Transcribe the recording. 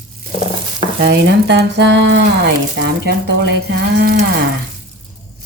ใส่น้ำตาลทราย3 ช้อนโต๊ะเลยค่ะ